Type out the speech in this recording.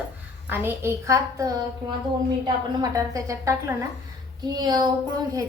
आणि एखाद किंवा 2 मिनिटं आपण मटार त्याच्यात टाकलं ना की उकळून घ्यायचं.